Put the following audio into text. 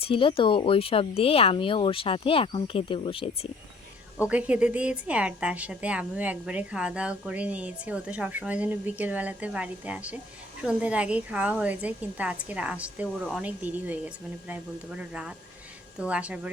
ছিল, তো ওই সব দিয়ে আমিও ওর সাথে এখন খেতে বসেছি। ওকে খেতে দিয়েছি আর তার সাথে আমিও একবারে খাওয়া দাওয়া করে নিয়েছি। ও তো সবসময় যেন বিকেলবেলাতে বাড়িতে আসে, সন্ধ্যের আগেই খাওয়া হয়ে যায়, কিন্তু আজকের আসতে ওর অনেক দেরি হয়ে গেছে, মানে প্রায় বলতে পারো রাত। তো আসার পরে।